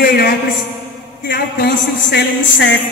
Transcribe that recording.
Vieirópolis que alcance o selo Unicef.